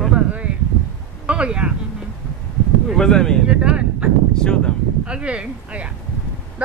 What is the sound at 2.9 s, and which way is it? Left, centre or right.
Speech, centre.